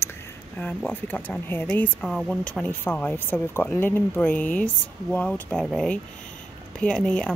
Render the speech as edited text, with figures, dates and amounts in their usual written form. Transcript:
What have we got down here? These are 125. So we've got Linen Breeze, Wild Berry, Peony and